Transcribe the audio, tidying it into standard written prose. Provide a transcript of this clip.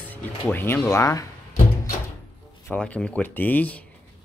Ir correndo lá. Falar que eu me cortei.